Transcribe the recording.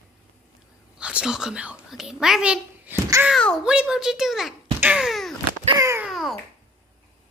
Let's knock him out. Okay, Marvin. Ow! What about you do that? Ow! Ow!